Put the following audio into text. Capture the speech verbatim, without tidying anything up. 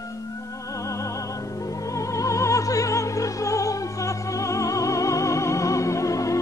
A pace drżąca cała.